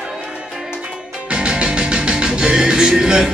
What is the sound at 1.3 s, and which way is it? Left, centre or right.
Music, centre.